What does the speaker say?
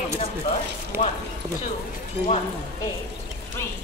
Number 12183.